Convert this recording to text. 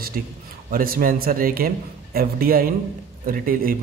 और इसमें आंसर एक है FDI in retail.